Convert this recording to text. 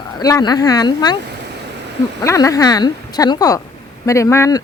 ร้านอาหารมั้ง ร้านอาหาร ฉันก็ไม่ได้มา